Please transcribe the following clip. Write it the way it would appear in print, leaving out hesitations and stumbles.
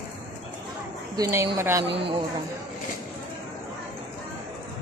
Doon na yung maraming mura.